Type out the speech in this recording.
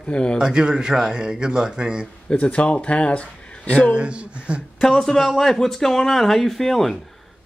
I'll give it a try. Hey, good luck, thank you. It's a tall task. Yeah, so, tell us about life. What's going on? How you feeling?